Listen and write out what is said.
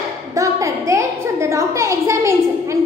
Doctor. There, so the doctor examines and